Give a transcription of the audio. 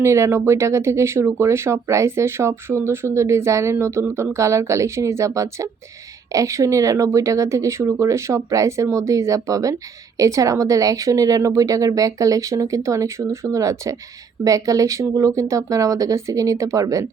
99 টাকা থেকে শুরু করে সব প্রাইসের সব সুন্দর সুন্দর ডিজাইনের নতুন নতুন কালার কালেকশন হিজাব আছে। 199 টাকা থেকে শুরু করে সব প্রাইসের মধ্যে হিজাব পাবেন। এছাড়া আমাদের 199 টাকার ব্যাগ কালেকশনও কিন্তু অনেক সুন্দর সুন্দর আছে। ব্যাগ কালেকশনগুলো কিন্তু আপনারা আমাদের কাছ থেকে নিতে পারবেন।